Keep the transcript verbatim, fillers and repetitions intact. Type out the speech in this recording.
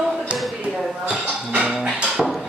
Yeah.